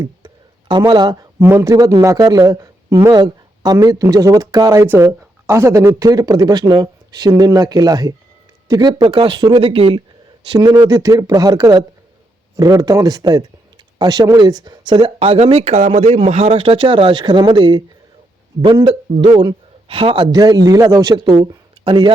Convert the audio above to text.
आम्हाला मंत्रिपद नाकारलं, मग आम्ही तुमच्यासोबत का राहायचं, असा त्यांनी थेट प्रतिप्रश्न शिंदेंना केला आहे. तिकडे प्रकाश सुर्वे देखील शिंदेंवरती थेट प्रहार करत रडताना दिसत आहेत. अशामुळेच सध्या आगामी काळामध्ये महाराष्ट्राच्या राजकारणामध्ये बंड 2 हा अध्याय लिहिला जाऊ शकतो आणि या.